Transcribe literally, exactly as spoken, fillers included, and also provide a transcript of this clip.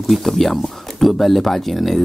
Qui troviamo due belle pagine.